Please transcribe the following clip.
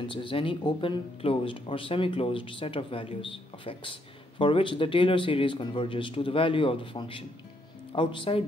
Is any open, closed, or semiclosed set of values of x for which the Taylor series converges to the value of the function. Outside